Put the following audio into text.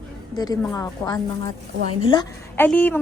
Diri mga kuan, mga wine. Hala, Ali, mga.